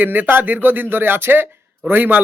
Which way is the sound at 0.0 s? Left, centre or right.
Right.